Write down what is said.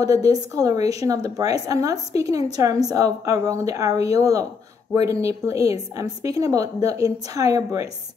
The discoloration of the breast, I'm not speaking in terms of around the areola where the nipple is. I'm speaking about the entire breast.